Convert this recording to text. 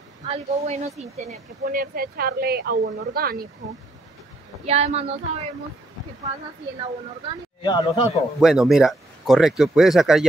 Algo bueno sin tener que ponerse a echarle abono orgánico. Y además no sabemos qué pasa si el abono orgánico. Ya, lo saco. Bueno, mira, correcto, puedes sacar ya.